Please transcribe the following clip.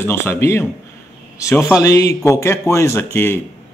Não sabiam? Se eu falei qualquer coisa que